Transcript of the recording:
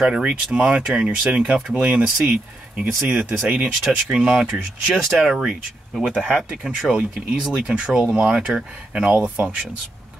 Try to reach the monitor and you're sitting comfortably in the seat, you can see that this 8-inch touchscreen monitor is just out of reach. But with the haptic control, you can easily control the monitor and all the functions.